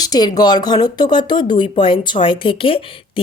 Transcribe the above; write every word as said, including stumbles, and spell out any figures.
গড় ঘনত্ব কত? দুই পয়েন্ট ছয় থেকে।